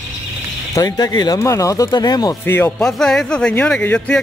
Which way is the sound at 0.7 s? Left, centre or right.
Left.